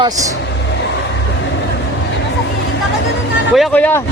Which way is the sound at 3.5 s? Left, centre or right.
Centre.